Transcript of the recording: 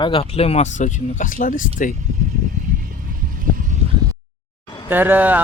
काय घातलंय मास्क सचिन, कसला दिसतंय. तर.